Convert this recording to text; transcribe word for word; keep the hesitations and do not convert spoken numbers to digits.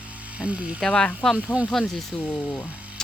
มันดี แต่ว่าความทงทนสิสู้